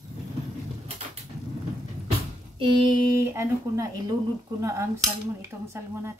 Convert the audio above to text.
Ano ko na, ilunod ko na ang salmon. Ito ang salmon natin.